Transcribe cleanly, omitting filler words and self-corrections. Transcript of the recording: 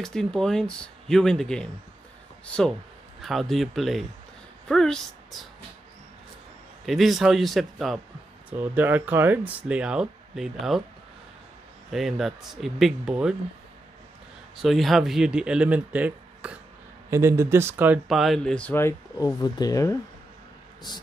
16 points, you win the game. So, how do you play? First, okay, this is how you set it up. So there are cards laid out. Okay, and that's a big board. So you have here the element deck, and then the discard pile is right over there.